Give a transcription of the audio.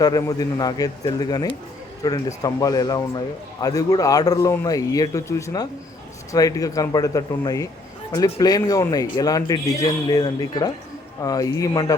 అంటారేమో దీన్ని, నాకైతే తెలియదు. కానీ చూడండి స్తంభాలు ఎలా ఉన్నాయో, అది కూడా ఆర్డర్లో ఉన్నాయి. ఎటు చూసినా స్ట్రైట్గా కనపడేటట్టు ఉన్నాయి. మళ్ళీ ప్లెయిన్గా ఉన్నాయి, ఎలాంటి డిజైన్ లేదండి ఇక్కడ. ఈ మండపం.